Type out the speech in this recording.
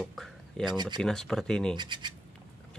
Yang betina seperti ini.